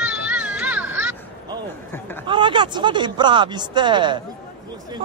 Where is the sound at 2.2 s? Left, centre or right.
Centre.